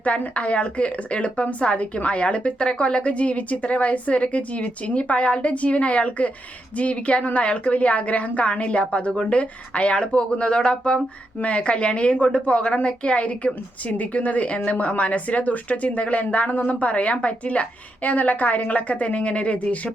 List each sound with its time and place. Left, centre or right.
0.2 s a woman's voice: left